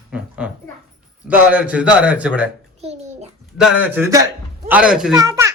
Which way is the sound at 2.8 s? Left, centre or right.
Right.